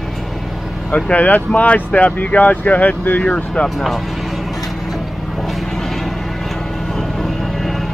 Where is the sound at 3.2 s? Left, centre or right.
Centre.